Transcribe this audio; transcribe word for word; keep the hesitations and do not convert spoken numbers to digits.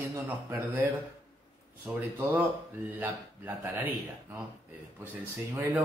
Haciéndonos perder sobre todo la, la tararira, ¿no? Eh, después el señuelo.